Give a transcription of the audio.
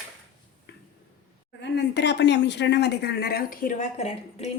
बघा, नंतर आपण या मिश्रणामध्ये घालणार आहोत हिरवा कलर, ग्रीन.